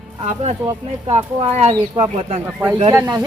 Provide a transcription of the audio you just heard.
આપણા ચોકને એક કાકો આયા વેચવા પતંગ. પૈસા નહીં.